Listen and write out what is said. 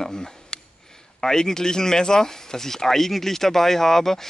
Am eigentlichen Messer, das ich eigentlich dabei habe.